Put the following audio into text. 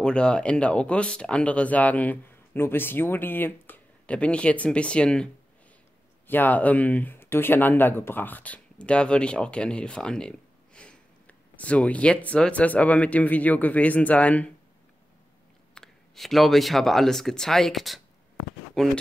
Oder Ende August. Andere sagen nur bis Juli. Da bin ich jetzt ein bisschen, ja, durcheinander gebracht. Da würde ich auch gerne Hilfe annehmen. So, jetzt soll's das aber mit dem Video gewesen sein. Ich glaube, ich habe alles gezeigt. Und